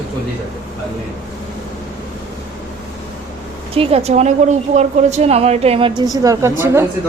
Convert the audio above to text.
40 আছে। ঠিক আছে, অনেক বড় উপকার করেছেন, আমার এটা এমার্জেন্সি দরকার ছিল। এমার্জেন্সি।